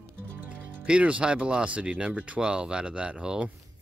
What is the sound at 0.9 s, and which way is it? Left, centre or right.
Speech, right.